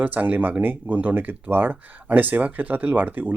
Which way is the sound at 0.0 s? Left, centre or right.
Right.